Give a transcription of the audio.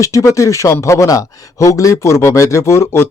বৃষ্টিপাতের সম্ভাবনা হুগলি, পূর্ব মেদিনীপুর,